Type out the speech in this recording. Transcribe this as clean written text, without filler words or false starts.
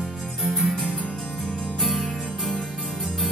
(no speech)